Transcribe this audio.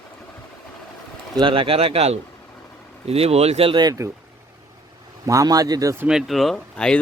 ఇలా రకరకాలు. ఇది wholesale rate. Mamaji dress material.